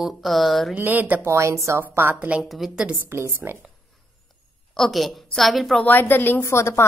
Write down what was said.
relate the points of path length with the displacement. Okay, so I will provide the link for the